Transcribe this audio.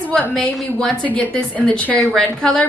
What made me want to get this in the cherry red color.